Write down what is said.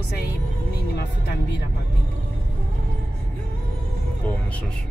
Osali nini mafuta mbila, papi? Mokolo mosusu.